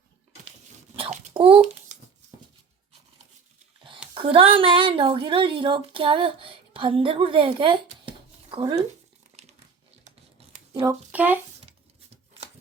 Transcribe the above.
접고 그 다음에 여기를 이렇게 하면 반대로 되게 이거를 이렇게.